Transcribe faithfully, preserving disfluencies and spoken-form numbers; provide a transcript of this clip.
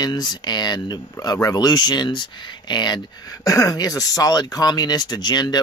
And uh, revolutions, and he has a solid communist agenda.